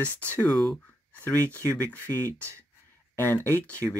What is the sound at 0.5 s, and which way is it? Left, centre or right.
Speech, centre.